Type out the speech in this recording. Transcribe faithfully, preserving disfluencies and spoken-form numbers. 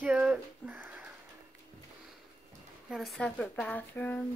Cute. Got a separate bathroom.